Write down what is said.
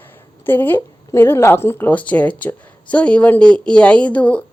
తిరిగి మీరు లాక్ను క్లోజ్ చేయొచ్చు. సో ఇవండి ఈ 5.